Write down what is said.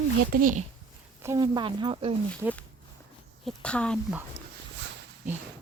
เห็ดตัวนี้ แค่มันบ้านเฮาเอิ้นเห็ดถ่านบ่ นี่